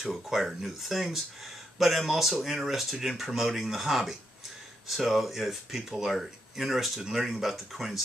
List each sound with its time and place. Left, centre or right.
0.1 s speech: centre